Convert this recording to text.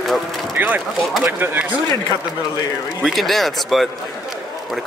You're gonna like pull like the, You didn't cut the middle here. We can dance, but when it